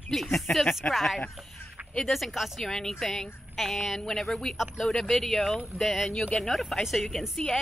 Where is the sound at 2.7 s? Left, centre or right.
Centre.